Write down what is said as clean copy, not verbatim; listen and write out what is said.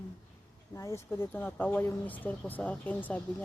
Nayos ko dito, natawa yung mister ko sa akin. Sabi niya,